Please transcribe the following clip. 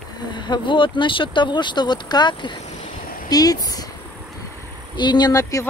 Вот насчет того, что вот как пить и не напиваться.